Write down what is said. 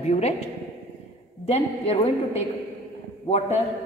Burette. Then we are going to take water.